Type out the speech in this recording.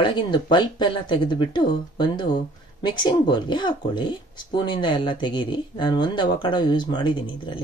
ಒಳಗಿಂದು pulp ಎಲ್ಲ ತೆಗೆದುಬಿಟ್ಟು ಒಂದು ಮಿಕ್ಸಿಂಗ್ ಬೌಲ್ಗೆ ಹಾಕ್ಕೊಳ್ಳಿ. ಸ್ಪೂನಿಂದ ಎಲ್ಲ ತೆಗೀರಿ. ನಾನು ಒಂದು ಅವಕಾಡೋ ಯೂಸ್ ಮಾಡಿದ್ದೀನಿ ಇದರಲ್ಲಿ.